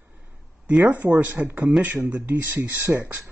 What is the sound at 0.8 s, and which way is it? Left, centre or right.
Speech, right.